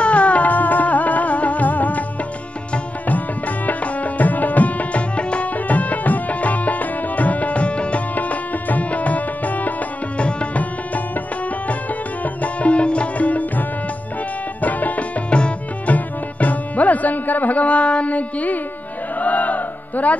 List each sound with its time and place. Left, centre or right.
0.0 s music: left
3.6 s tabla: left
5.7 s music: left
8.1 s music: left
10.1 s tabla: left
12.4 s music: left
15.2 s music: left
15.9 s music: left
19.1 s chant: left